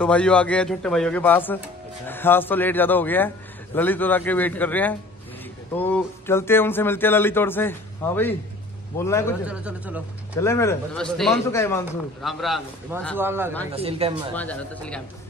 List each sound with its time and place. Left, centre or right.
0.0 s a man's voice: centre
9.5 s a man's voice: centre
10.3 s a man's voice: centre
14.3 s a man's voice: centre